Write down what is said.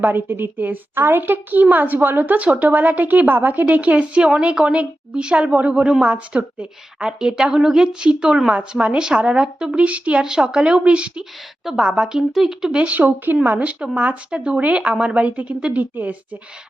বাড়িতে দিতে এসছে। আর এটা কি মাছ বলো তো? ছোটবেলা থেকেই বাবাকে ডেকে এসেছি অনেক অনেক বিশাল বড় বড় মাছ ধরতে। আর এটা হলো গিয়ে চিতল মাছ, মানে সারা রাত তো বৃষ্টি আর সকালেও বৃষ্টি, তো বাবা কিন্তু একটু বেশ শৌখিন মানুষ, তো মাছটা ধরে আমার বাড়িতে কিন্তু দিতে এসছে।